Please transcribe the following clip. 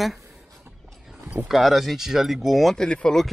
O cara, a gente já ligou ontem, ele falou que